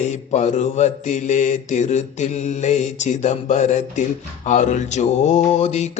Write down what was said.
பருவத்திலே திருத்தில்லை சிதம்பரத்தில் அருள் ஜோதி.